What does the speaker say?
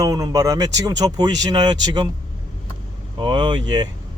나오는 바람에 지금 저 보이시나요? 지금? 예.